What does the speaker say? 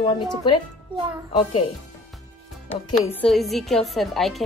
You want me to put it? Yeah. Okay. Okay, so Ezekiel said I can.